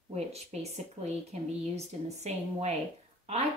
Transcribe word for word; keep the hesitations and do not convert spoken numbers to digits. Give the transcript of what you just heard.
which basically can be used in the same way. I